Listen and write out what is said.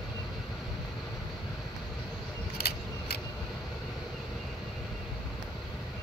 (no speech)